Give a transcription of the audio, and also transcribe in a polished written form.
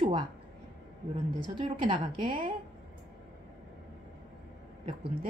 좋아. 이런 데서도 이렇게 나가게 몇 군데.